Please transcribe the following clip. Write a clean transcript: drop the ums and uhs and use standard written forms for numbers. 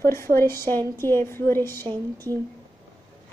Fosforescenti e fluorescenti.